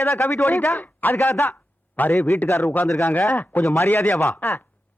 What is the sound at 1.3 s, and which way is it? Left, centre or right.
A man's voice, left.